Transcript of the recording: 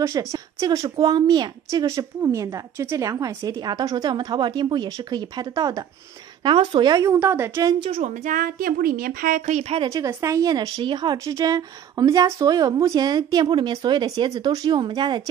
这个是光面，这个是布面的，就这两款鞋底啊，到时候在我们淘宝店铺也是可以拍得到的。然后所要用到的针就是我们家店铺里面可以拍的这个三燕的11号织针。我们家所有目前店铺里面所有的鞋子都是用我们家的。